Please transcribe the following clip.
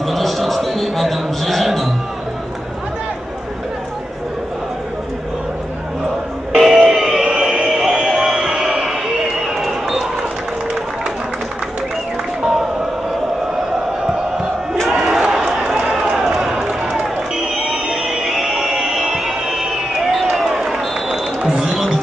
24 Adam Brzezina.